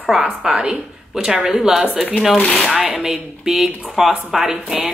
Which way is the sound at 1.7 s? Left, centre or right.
Centre.